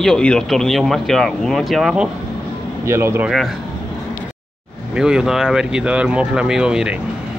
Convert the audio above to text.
Y dos tornillos más que va uno aquí abajo y el otro acá. Amigo, y una vez haber quitado el mofle, amigo, miren.